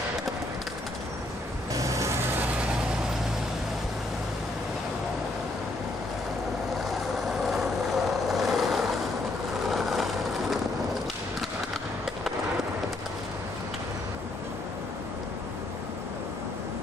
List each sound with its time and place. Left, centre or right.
1.7 s vehicle: right
7.4 s vehicle: centre